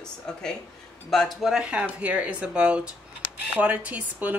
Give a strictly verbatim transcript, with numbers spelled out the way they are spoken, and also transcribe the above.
Okay, but what I have here is about quarter teaspoon.